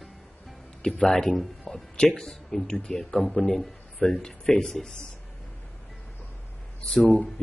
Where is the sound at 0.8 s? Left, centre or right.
Centre.